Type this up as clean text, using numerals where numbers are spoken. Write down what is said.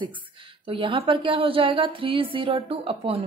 तो यहाँ पर क्या हो जाएगा 302 अपॉन।